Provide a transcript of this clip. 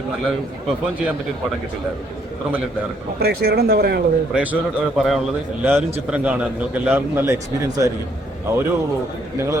നല്ല പെർഫോം ചെയ്യാൻ പറ്റിയൊരു പടം കിട്ടില്ലായിരുന്നു. ഇത്രയും വലിയ ഡയറക്ടർ. പ്രേക്ഷകരോട് എന്താ പറയാനുള്ളത്? പ്രേക്ഷകരോട് പറയാനുള്ളത്, എല്ലാവരും ചിത്രം കാണുക. നിങ്ങൾക്ക് എല്ലാവർക്കും നല്ല എക്സ്പീരിയൻസ് ആയിരിക്കും. ആ ഒരു നിങ്ങൾ.